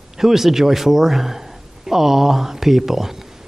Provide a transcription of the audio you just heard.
Who is the joy for? All people.